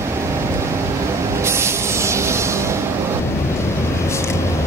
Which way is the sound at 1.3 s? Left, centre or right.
Right.